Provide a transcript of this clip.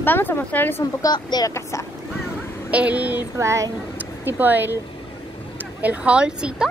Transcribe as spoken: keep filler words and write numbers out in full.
Vamos a mostrarles un poco de la casa. El tipo el, el hallcito.